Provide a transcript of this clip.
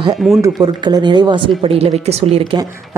3 பொருட்களை நிலைவாசல் படியில் வைக்க சொல்லியிருக்கேன்.